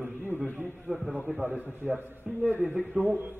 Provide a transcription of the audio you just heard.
J ou de Gix, présenté par les CCA Pinet des Ectos.